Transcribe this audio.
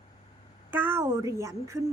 9 เหรียญขึ้น